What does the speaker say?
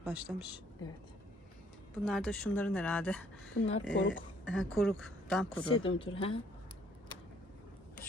Başlamış. Evet. Bunlar da şunların herhalde. Bunlar koruk. Koruk, dam koruğu. Sedum türü. Ha.